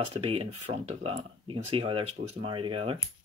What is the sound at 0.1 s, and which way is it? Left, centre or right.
Speech, right.